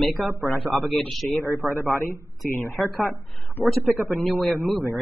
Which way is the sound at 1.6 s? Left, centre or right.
Right.